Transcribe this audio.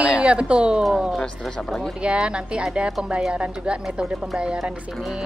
Iya, betul. Nah, terus apa lagi? Kemudian nanti ada pembayaran juga, metode pembayaran di sini.